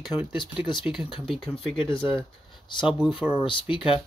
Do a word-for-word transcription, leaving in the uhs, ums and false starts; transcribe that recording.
This particular speaker can be configured as a subwoofer or a speaker.